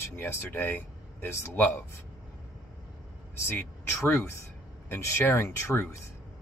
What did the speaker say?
Yesterday is love. See, truth and sharing truth.